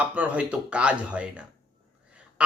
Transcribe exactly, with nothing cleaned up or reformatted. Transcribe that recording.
আপনার হয়তো কাজ হয় না।